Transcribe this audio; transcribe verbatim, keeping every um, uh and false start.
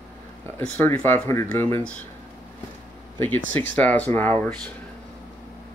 Uh, it's thirty-five hundred lumens. They get six thousand hours.